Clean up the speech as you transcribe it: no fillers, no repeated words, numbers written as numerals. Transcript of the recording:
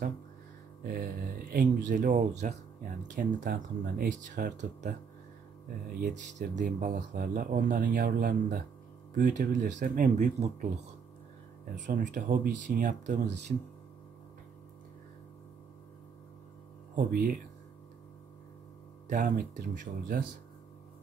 En güzeli o olacak. Yani kendi tankımdan eş çıkartıp da yetiştirdiğim balıklarla onların yavrularını da büyütebilirsem en büyük mutluluk. Yani sonuçta hobi için yaptığımız için hobiyi devam ettirmiş olacağız.